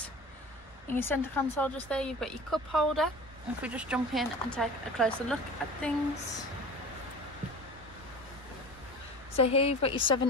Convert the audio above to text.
In your centre console just there, you've got your cup holder. If we just jump in and take a closer look at things. So here you've got your 7